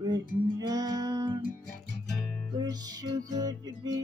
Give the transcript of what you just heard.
Written down, but it's too good to be.